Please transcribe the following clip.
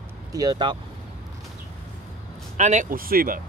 第二刀，按呢有水无？